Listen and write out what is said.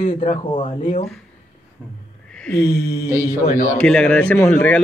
Trajo a Leo. Y bueno, que le agradecemos el regalo.